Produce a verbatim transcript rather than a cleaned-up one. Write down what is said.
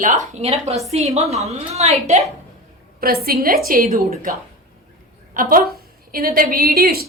ഇങ്ങനെ പ്രസ് ചെയ്യുമ്പോൾ നന്നായിട്ട് പ്രസ്സിങ് ചെയ്തു കൊടുക്കുക. അപ്പോൾ ഇന്നത്തെ വീഡിയോ.